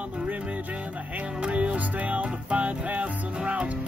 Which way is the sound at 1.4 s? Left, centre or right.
Right.